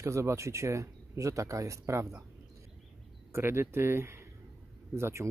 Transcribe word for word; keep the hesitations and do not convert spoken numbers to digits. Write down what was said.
To zobaczycie, że taka jest prawda. Kredyty zaciągane.